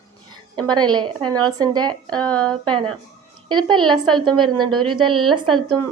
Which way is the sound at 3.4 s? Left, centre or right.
Centre.